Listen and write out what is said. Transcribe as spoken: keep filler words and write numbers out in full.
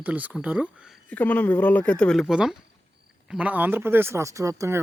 తెలుసుకుంటారు. ఇక మనం వివరాల్లోకి అయితే వెళ్ళిపోదాం. మన ఆంధ్రప్రదేశ్ రాష్ట్ర వ్యాప్తంగా.